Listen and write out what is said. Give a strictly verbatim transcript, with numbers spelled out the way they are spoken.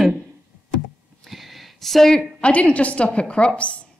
So I didn't just stop at crops.